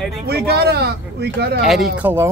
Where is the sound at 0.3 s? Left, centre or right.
Right.